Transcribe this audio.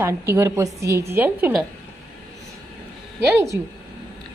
Anti ଘରେ ପଶିଯାଇଛି, ଜାଣିଛୁ ନା? ଜାଣିଛୁ?